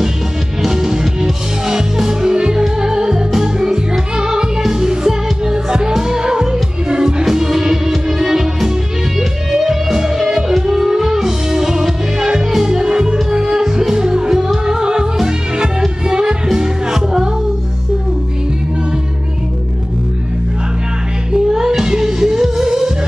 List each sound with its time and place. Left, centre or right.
0.7 s music: centre
21.5 s music: centre